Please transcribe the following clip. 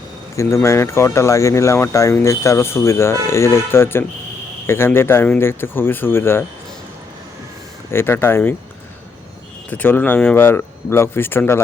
কিন্তু ম্যাগনেট কভারটা লাগিয়ে নিলে আমার টাইমিং দেখতে আরও সুবিধা হয়। এই যে দেখতে পাচ্ছেন, এখান দিয়ে টাইমিং দেখতে খুবই সুবিধা হয়। এটা টাইমিং। তো চলুন আমি এবার ব্লক পিস্টনটা।